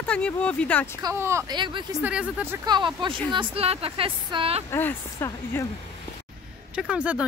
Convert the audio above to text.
Nie było widać. Koło, jakby historia zatacza koło po 18 latach, Essa. Essa, idziemy. Czekam za.